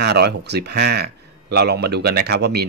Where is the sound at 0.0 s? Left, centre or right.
Right.